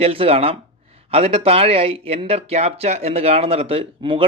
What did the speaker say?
Details കാണാം. അതിന്റെ താഴെയായി എന്റർ ക്യാപ്ച എന്ന് കാണുന്നിടത്ത് മുകളിൽ.